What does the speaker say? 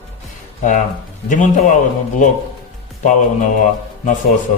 Демонтували ми блок паливного насоса.